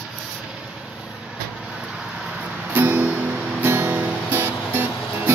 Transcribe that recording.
(no speech)